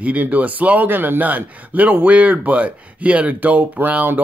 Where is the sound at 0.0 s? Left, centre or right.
Right.